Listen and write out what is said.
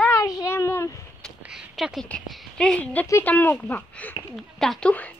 Kažemo, čekajte, da pitam mog tatu.